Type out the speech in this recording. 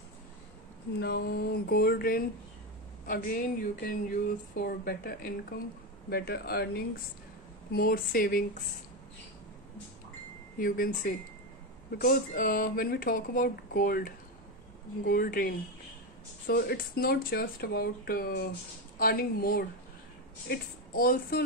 Now gold rain, again you can use for better income, better earnings, more savings, you can say. Because when we talk about gold rain, so it's not just about earning more, it's also